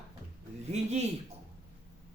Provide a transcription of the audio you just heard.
Лінійку.